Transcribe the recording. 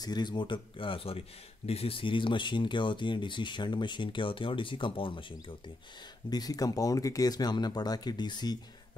Series motor sorry DC series machine क्या होती है, DC shunt machine क्या होती है और DC compound machine क्या होती है। डीसी कंपाउंड के केस में हमने पढ़ा कि डीसी